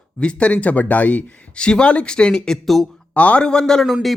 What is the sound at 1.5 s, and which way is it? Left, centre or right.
Speech, centre.